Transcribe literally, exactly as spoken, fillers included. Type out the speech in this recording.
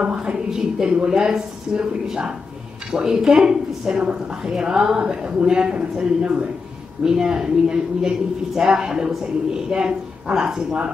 قليل جدا ولا تستثمر في الإشهار. وإن كان في السنوات الأخيرة هناك مثلا نوع من من من الانفتاح على وسائل الإعلام على اعتبار.